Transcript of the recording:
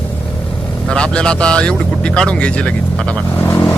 तर आपल्याला आता एवढी कुट्टी काढून घ्यायची लगेच फटाफट.